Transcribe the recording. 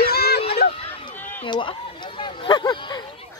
Aduh. Ngewa.